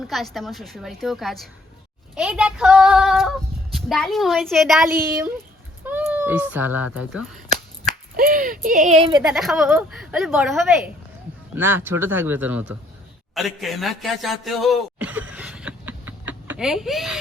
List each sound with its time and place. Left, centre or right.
0.0 s female singing: centre
5.8 s speech: centre
8.1 s speech: right
9.2 s female singing: centre
11.5 s speech: centre
13.3 s a sound: centre